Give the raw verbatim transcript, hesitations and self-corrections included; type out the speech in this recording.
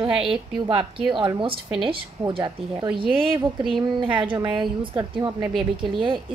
जो है एक ट्यूब आपकी ऑलमोस्ट फिनिश हो जाती है। तो ये वो क्रीम है जो मैं यूज़ करती हूँ अपने बेबी के लिए।